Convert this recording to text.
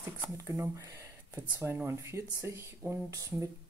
Sticks mitgenommen für 2,49 und mit